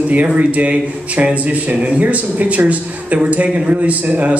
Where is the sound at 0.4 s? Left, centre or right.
Right.